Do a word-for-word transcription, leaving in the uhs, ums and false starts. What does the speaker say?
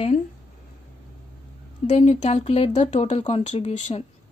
Then, then you calculate the total contribution.